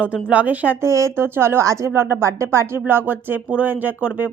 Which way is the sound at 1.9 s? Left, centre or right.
Right.